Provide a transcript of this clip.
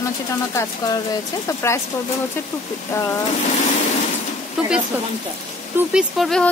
চিটানো কাজ করা রয়েছে। তো প্রাইস পড়বে হচ্ছে টু পিস পড়বে।